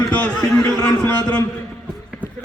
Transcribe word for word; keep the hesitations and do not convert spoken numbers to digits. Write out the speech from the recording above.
Single runs മാത്രം.